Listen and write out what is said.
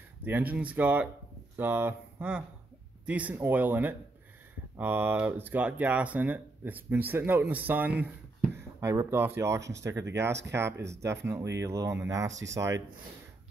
The engine's got decent oil in it. It's got gas in it. It's been sitting out in the sun. I ripped off the auction sticker. The gas cap is definitely a little on the nasty side.